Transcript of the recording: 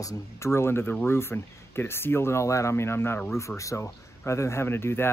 And drill into the roof and get it sealed and all that. I mean, I'm not a roofer, so rather than having to do that,